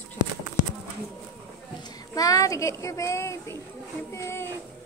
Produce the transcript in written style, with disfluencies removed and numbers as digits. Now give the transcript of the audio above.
Maddie, get your baby. Get your baby.